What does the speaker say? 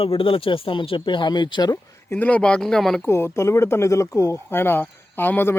విడుదల చేస్తామని చెప్పి హామీ ఇచ్చారు. ఇందులో భాగంగా మనకు తొలి విడత నిధులకు ఆయన ఆమోదం.